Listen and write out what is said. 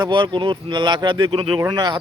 পর কোনো লাকড়া দিয়ে কোনো দুর্ঘটনা।